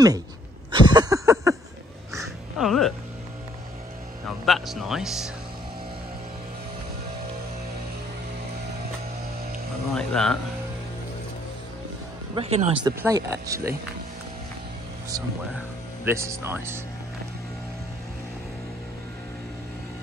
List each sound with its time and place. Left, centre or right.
0.7 s a sound: centre
2.2 s a sound: centre
4.5 s speech: centre
9.9 s speech: centre
12.4 s speech: right
13.0 s speech: centre
15.0 s speech: centre